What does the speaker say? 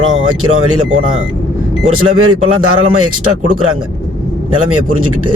வைக்கிறோம் வெளியில் போனால். ஒரு சில பேர் இப்போல்லாம் தாராளமாக எக்ஸ்ட்ரா கொடுக்குறாங்க, நிலைமையை புரிஞ்சுக்கிட்டு.